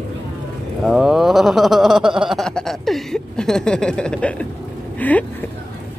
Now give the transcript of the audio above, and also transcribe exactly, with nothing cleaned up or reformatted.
Oh.